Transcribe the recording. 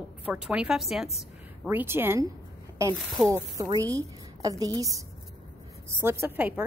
For 25 cents, reach in and pull 3 of these slips of paper.